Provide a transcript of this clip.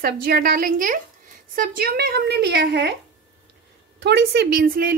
सब्जियां डालेंगे। सब्जियों में हमने लिया है थोड़ी सी बीन्स ले।